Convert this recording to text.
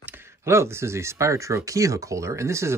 Hello, this is a Spiritro key hook holder, and this is